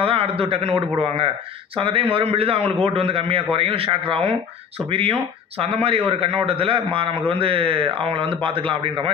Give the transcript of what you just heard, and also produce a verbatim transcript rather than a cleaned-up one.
தான் அடுத்து டக்குன்னு ஓட்டு போடுவாங்க. ஸோ அந்த டைம் வரும் பொழுது அவங்களுக்கு ஓட்டு வந்து கம்மியாக குறையும், ஷேட்டர் ஆகும், ஸோ பிரியும். ஸோ அந்த மாதிரி ஒரு கண்ணோட்டத்தில் மா நமக்கு வந்து அவங்கள வந்து பார்த்துக்கலாம் அப்படின்ற மாதிரி.